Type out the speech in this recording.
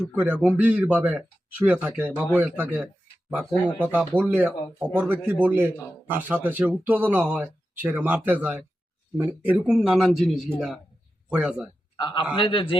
চুপ করে গম্ভীরভাবে শুয়ে থাকে বা বয়ে থাকে, বা কোনো কথা বললে, অপর ব্যক্তি বললে তার সাথে সে উত্তেজনা হয়, সে মারতে যায়, মানে এরকম নানান জিনিসগুলা হয়ে যায়। আপনি যে